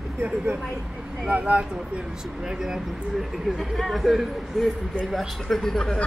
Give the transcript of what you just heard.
Látom a kérdésük megjelent, hogy néztünk egymásra, hogy...